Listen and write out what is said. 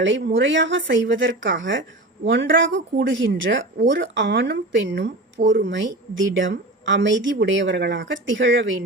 முறையாக செய்வதற்காக ஒன்றாக கூடுகின்ற ஒரு ஆணும் பெண்ணும் பொறுமை, திடம், அமைதி உடையவர்களாக திகழ வேண்டும்.